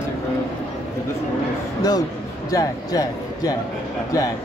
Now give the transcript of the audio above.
No, Jack, Jack, Jack, Jack.